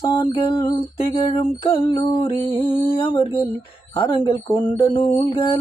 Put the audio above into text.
ஆண்கள் திகழும் கல்லூரி, அவர்கள் அறங்கள் கொண்ட நூல்கள்.